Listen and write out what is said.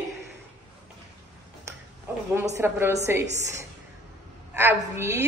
Eu vou mostrar pra vocês a vista.